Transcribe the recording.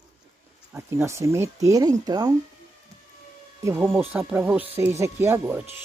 Aqui na sementeira, então, eu vou mostrar para vocês aqui agora.